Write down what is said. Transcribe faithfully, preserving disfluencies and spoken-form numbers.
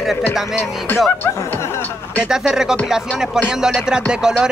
Respétame, mi bro. Que te hace recopilaciones poniendo letras de colores.